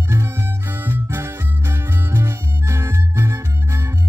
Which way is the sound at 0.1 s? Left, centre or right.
Right.